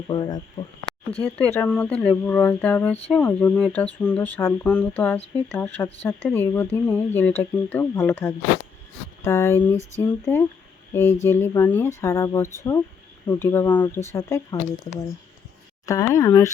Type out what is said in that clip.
করে রাখবো। যেহেতু এটার মধ্যে লেবুর রস দেওয়া রয়েছে, ওই জন্য এটা সুন্দর স্বাদ গন্ধ তো আসবেই, তার সাথে সাথে দীর্ঘদিন এই জেলিটা কিন্তু ভালো থাকবে। তাই নিশ্চিন্তে এই জেলি বানিয়ে সারা বছর রুটি বা পাউরুটির সাথে খাওয়া যেতে পারে। তাই আমের।